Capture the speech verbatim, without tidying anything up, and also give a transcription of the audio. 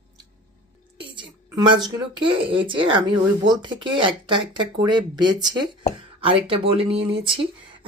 এই যে মাছগুলোকে এই যে আমি ওই বোল থেকে একটা একটা করে বেছে আরেকটা বলে নিয়ে নিয়েছি।